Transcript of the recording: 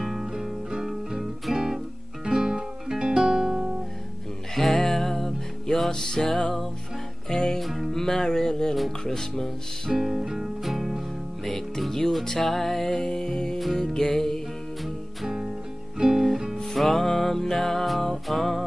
And have yourself a merry little Christmas. Make the Yuletide gay. From now on.